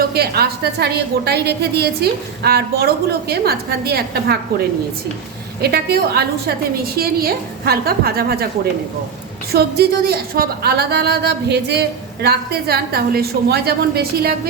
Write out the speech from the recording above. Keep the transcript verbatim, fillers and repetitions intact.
ওকে আঁশটা ছাড়িয়ে গোটাই রেখে দিয়েছি, আর বড়গুলোকে মাঝখান দিয়ে একটা ভাগ করে নিয়েছি। এটাকেও আলুর সাথে মিশিয়ে নিয়ে হালকা ভাজা ভাজা করে নেব। সবজি যদি সব আলাদা আলাদা ভেজে রাখতে যান তাহলে সময় যেমন বেশি লাগবে।